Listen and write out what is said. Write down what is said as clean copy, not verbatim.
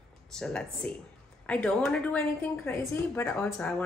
So let's see. I don't want to do anything crazy, but also I want